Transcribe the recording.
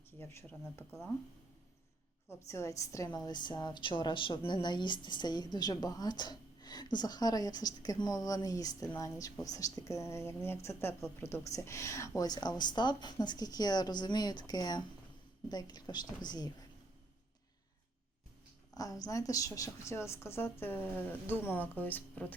Які я вчора напекла. Хлопці ледь стрималися вчора, щоб не наїстися, їх дуже багато. Захара я все ж таки вмовила не їсти на ніч, бо все ж таки, як це тепла продукція. Ось, а Остап, наскільки я розумію, таки декілька штук з'їв. А знаєте, що ще хотіла сказати? Думала колись про